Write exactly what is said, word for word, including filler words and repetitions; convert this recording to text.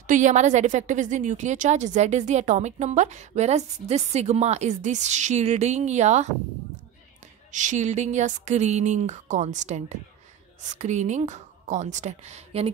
तो ये हमारा Z effective is the nuclear charge, Z is the atomic number, whereas this sigma is the shielding या shielding या screening constant, screening constant यानी।